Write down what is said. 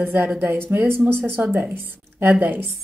É 0, 10 mesmo ou se é só 10? É a 10.